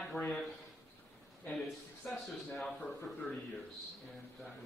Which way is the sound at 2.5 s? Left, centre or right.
Centre.